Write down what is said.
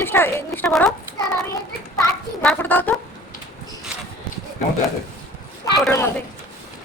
ইংলিশটা বলো, বার করে দাও তো। কেমন আছে? ওটার মধ্যে।